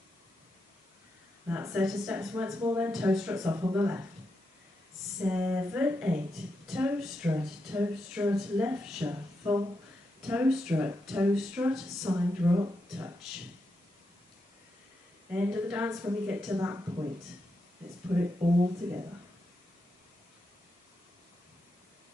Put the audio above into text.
That set of steps once more, then toe struts off on the left. 7, 8, toe strut, toe strut, left shuffle, toe strut, toe strut, side rock, touch. End of the dance when we get to that point. Let's put it all together.